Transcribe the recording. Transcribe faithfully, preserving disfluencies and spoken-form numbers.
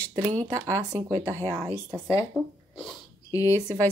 trinta a cinquenta reais, tá certo? E esse vai